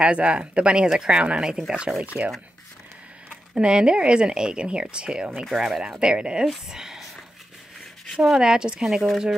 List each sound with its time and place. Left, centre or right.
0.0 s speech: right
3.5 s speech: centre
5.3 s speech: centre
5.6 s speech: centre
8.2 s speech: centre
8.8 s speech: centre